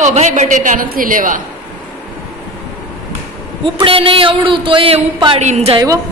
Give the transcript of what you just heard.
ભાઈ બટેટા નથી લેવા, ઉપડે નહીં અવડું તો એ ઉપાડીને જાય હો.